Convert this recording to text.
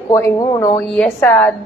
En uno y esa